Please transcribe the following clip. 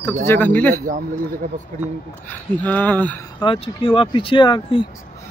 तब तो जगह मिले। जाम लगी जगह बस खड़ी है। हाँ आ चुकी है, वहाँ पीछे आ गई।